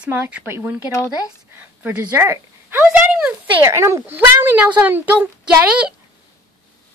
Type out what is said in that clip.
Much, but you wouldn't get all this for dessert. How is that even fair? And I'm grounded now, so I don't get it?